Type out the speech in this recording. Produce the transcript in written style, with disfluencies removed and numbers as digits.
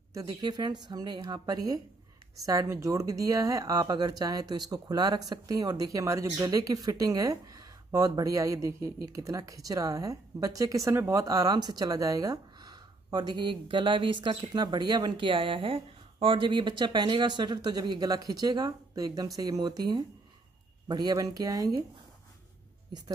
तो देखिए फ्रेंड्स, हमने यहाँ पर ये साइड में जोड़ भी दिया है। आप अगर चाहें तो इसको खुला रख सकती हैं। और देखिए हमारे जो गले की फिटिंग है बहुत बढ़िया। ये देखिए ये कितना खिंच रहा है, बच्चे के सर में बहुत आराम से चला जाएगा। और देखिए ये गला भी इसका कितना बढ़िया बन के आया है। और जब ये बच्चा पहनेगा स्वेटर तो जब ये गला खींचेगा तो एकदम से ये मोती हैं बढ़िया बन के आएंगे इस तरह।